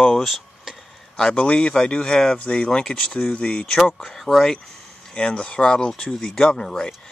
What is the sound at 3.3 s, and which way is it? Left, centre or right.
Speech, left.